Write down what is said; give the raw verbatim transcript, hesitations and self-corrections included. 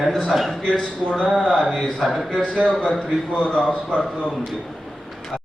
And certificates కూడా, అవి సర్టిఫికేట్సే ఒక three four hours పడుతూ ఉంది.